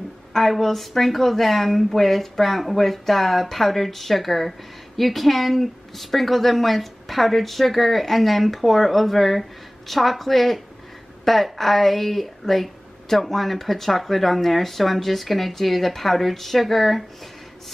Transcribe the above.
I will sprinkle them with powdered sugar. You can sprinkle them with powdered sugar and then pour over chocolate, but I don't want to put chocolate on there, so I'm just going to do the powdered sugar.